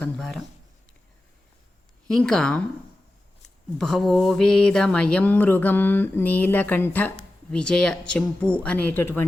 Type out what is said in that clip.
ద్వారా. ఇంకా భవో వేదమయం మృగం నీలకంఠ విజయ చెంపు అనేటటువంటి.